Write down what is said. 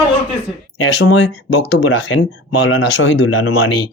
এ সময় বক্তব্য রাখেন মাওলানা শহীদুল্লাহ নোমানী।